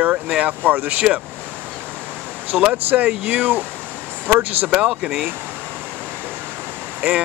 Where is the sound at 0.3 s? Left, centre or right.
Right.